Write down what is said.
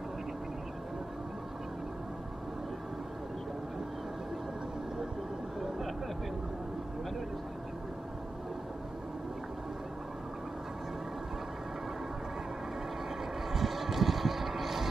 (no speech)